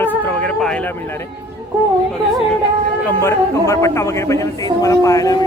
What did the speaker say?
मंगळसूत्र वगैरे पाहायला मिळणार आहे. बघा, सुंदर कंबरपट्टा वगैरे पाहिजे ना, ते तुम्हाला पाहायला मिळणार.